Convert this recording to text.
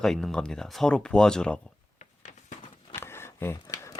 있는 겁니다. 서로 보아주라고. 예.